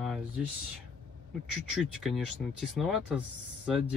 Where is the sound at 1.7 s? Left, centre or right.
Centre.